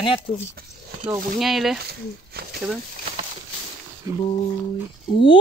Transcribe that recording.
เนี่ย ดอกบักใหญ่เลย เดี๋ยวเบิ่ง บุย อู้